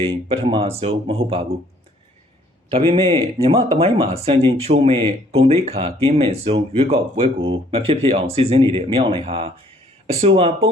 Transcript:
ပထမဆုံးမဟုတ်ပါဘူး။ဒါပေမဲ့မြန်မာသမိုင်းမှာစံချိန်ချိုးမဲ့ဂုဏ်သိက္ခာကင်းမဲ့ဆုံးရွေးကောက်ပွဲကိုမဖြစ်ဖြစ်အောင်စီစဉ်နေတဲ့မင်းအောင်လှိုင်ဟာအဆိုပါပုံ